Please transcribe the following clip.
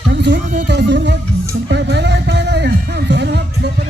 ทำ0ประตูต่อ0ครับไปไปเลยไปเลยห้ามสวนนะครับลงไป